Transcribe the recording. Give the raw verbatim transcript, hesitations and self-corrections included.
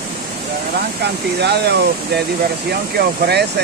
La gran cantidad de, de diversión que ofrece.